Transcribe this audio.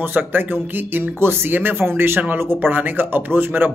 हो सकता है, क्योंकि इनको सीएमए फाउंडेशन वालों को पढ़ाने का अप्रोच मेरा।